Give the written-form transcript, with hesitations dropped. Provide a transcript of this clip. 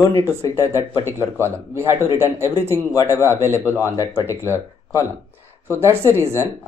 Don't need to filter that particular column. We have to return everything whatever available on that particular column. So that's the reason.